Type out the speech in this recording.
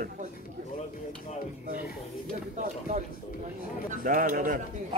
Da, da, da.